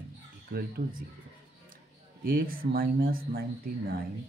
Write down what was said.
Equal to 0. X minus 99.